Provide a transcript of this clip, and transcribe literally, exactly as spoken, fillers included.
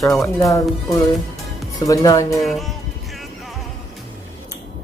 Jerawat. Inilah rupa sebenarnya.